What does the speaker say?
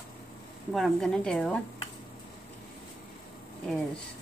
What I'm going to do is